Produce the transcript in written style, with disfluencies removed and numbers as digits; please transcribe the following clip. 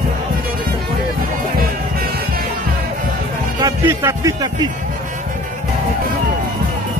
Tapi, tapi, tapi.